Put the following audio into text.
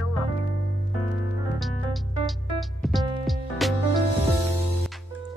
Love you.